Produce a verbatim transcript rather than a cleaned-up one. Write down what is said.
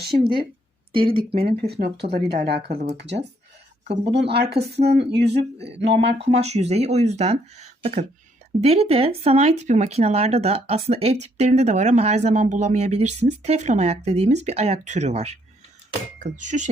Şimdi deri dikmenin püf noktalarıyla alakalı bakacağız. Bakın bunun arkasının yüzü normal kumaş yüzeyi, o yüzden bakın deri de sanayi tipi makinalarda da aslında ev tiplerinde de var ama her zaman bulamayabilirsiniz. Teflon ayak dediğimiz bir ayak türü var. Bakın şu